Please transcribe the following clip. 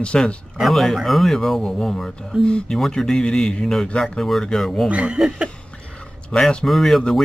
Cents. Only available at Walmart, though. You want your DVDs, you know exactly where to go. Walmart. Last movie of the week.